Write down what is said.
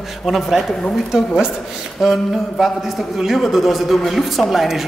An einem Freitagnachmittag, weißt, dann war mir das doch so lieber da, dass ich da mal einen Luftsammler reinschraube.